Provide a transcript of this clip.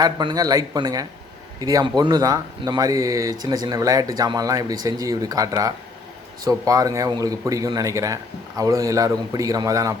Share பண்ணுங்கள், like பண்ணுங்கள். இது என் பொண்ணு தான் இந்த மாதிரி சின்ன சின்ன விளையாட்டு ஜாமான்லாம் இப்படி செஞ்சு இப்படி காட்டுறா. ஸோ பாருங்கள், உங்களுக்கு பிடிக்கும்னு நினைக்கிறேன். அவளும் எல்லாருக்கும் பிடிக்கிற மாதிரி தான் நான்.